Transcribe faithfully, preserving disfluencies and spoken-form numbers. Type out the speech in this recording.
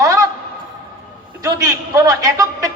যদি কোনো একক।